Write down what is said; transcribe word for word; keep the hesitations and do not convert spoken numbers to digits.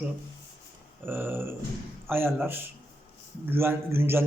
E, ayarlar, güven, güncel.